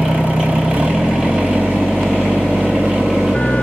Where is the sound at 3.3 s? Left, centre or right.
Left.